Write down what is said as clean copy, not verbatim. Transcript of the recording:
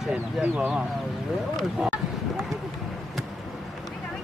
Antigua, va.